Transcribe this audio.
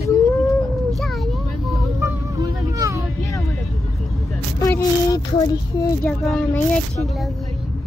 मुझे थोड़ी सी जगह नहीं अच्छी लगी।